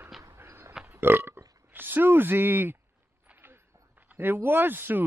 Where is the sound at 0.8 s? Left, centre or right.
Right.